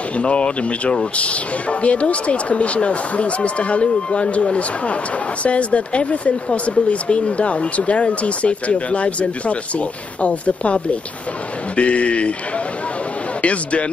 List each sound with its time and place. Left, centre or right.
0.2 s speech: left
13.4 s speech: left